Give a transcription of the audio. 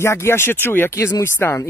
Jak ja się czuję, jaki jest mój stan.